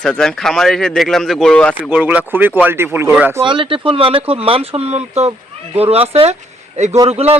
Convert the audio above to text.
আচ্ছা, আমি খামারে এসে দেখলাম যে গরু আজকে গরুগুলো খুবই কোয়ালিটিফুল গরু আছে। কোয়ালিটি ফুল মানে খুব মানসম্মত গরু আছে। এই গরুগুলা।